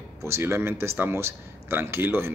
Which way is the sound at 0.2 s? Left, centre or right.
Right.